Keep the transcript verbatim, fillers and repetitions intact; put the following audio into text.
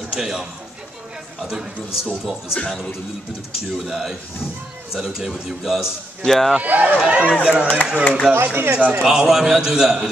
Okay, um, I think we're going to start off this panel with a little bit of Q and A. Is that okay with you guys? Yeah. After we get our introductions out. All right, we gotta do that.